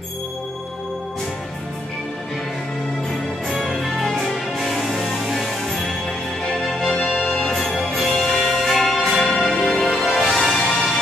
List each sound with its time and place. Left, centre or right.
3.6 s music: centre
6.4 s music: centre
9.6 s music: centre